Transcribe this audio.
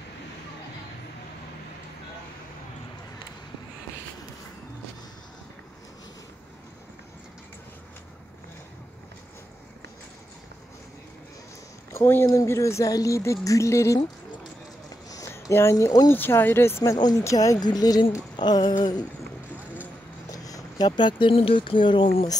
Konya'nın bir özelliği de güllerin, yani 12 ay, resmen 12 ay güllerin yapraklarını dökmüyor olması.